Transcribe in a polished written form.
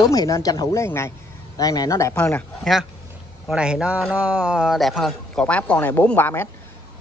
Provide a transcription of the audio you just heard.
Thì nên tranh thủ lấy con này. Đây này nó đẹp hơn nè ha. Con này thì nó đẹp hơn. Cột áp con này 43 m.